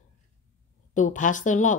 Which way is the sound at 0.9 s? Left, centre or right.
Left.